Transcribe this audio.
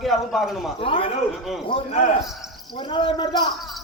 பார்க்கணுமா? ஒரு நாள் அது மாதிரி தான்.